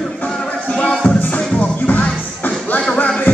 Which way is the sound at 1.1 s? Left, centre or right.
Left.